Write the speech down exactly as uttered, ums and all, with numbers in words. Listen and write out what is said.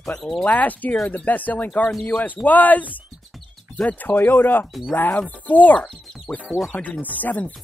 But last year, the best-selling car in the U S was the Toyota RAV four with four hundred seven